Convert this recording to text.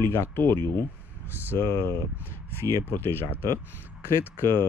Obligatoriu să fie protejată. Cred că